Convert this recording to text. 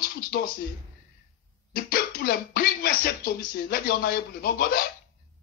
fut dɔŋ se di pipul dɛn bring mɛsej to mi se lɛ di ɔnɔrebul dɛn nɔ go de.